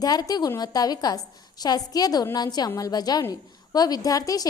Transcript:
विद्यार्थी गुणवत्ता विकास, शासकीय धोरणांची अंमलबजावणी व विद्यार्थी.